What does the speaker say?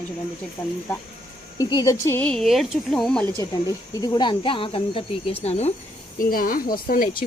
చూడండి చెట్టు అంతా. ఇంక ఇది వచ్చి 7 చుట్లు మల్లి చెట్టు అండి. ఇది కూడా అంతే, ఆకంతా పీకేసినాను. ఇంకా వస్తున్నాయి.